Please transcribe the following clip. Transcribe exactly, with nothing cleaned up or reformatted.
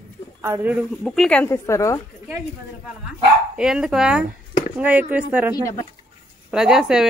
ఆడు చూడు, బుక్కులకి ఎంత ఇస్తారు? ఎందుకు ఇంకా ఎక్కువ ఇస్తారు? ప్రజాసేవ.